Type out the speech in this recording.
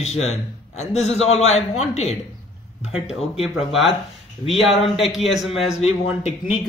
And this is all I wanted. But okay, Prabhat, we are on TechieSMS. We want technical.